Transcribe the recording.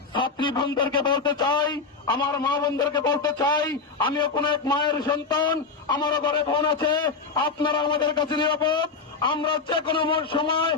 ছাত্রী বোনদেরকে বলতে চাই, আমার মা বোনদেরকে বলতে চাই, আমিও কোন এক মায়ের সন্তান, আমারও ঘরে বোন আছে, আপনারা আমাদের কাছে নিরাপদ। আমরা যে কোনো সময়।